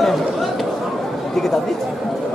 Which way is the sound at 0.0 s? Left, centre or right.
Centre.